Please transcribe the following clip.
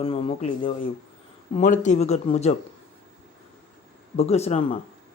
મોકલી દેવાયું. મળતી વિગત મુજબ બગસરામાં.